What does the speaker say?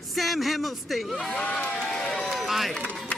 Sam Himmelstein. Aye.